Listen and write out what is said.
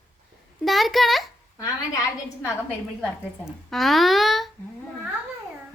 ഇതാർക്കാണ്? മാമൻ രാവിലെ അടിച്ച് മകൻ വരുമ്പോഴേക്ക് വറുത്ത് വെച്ചാണ്. ആ.